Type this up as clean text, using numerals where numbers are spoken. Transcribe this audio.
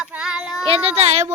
એ તો તારે.